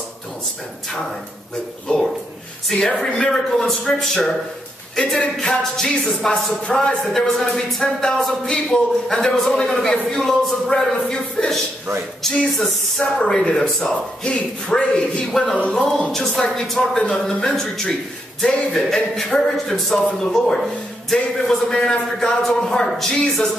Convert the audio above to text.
Don't spend time with the Lord. See, every miracle in Scripture, it didn't catch Jesus by surprise that there was going to be 10,000 people and there was only going to be a few loaves of bread and a few fish. Right. Jesus separated himself. He prayed. He went alone, just like we talked in the men's retreat. David encouraged himself in the Lord. David was a man after God's own heart. Jesus